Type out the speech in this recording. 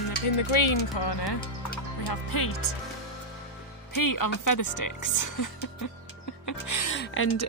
In the green corner, we have Pete. Pete on feather sticks. And